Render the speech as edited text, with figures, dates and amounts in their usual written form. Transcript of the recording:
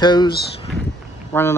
Hose running.